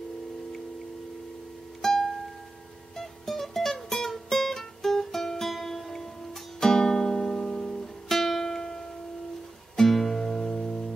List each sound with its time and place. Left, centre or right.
1.8 s music: centre
6.6 s music: left
8.1 s music: centre
9.8 s music: centre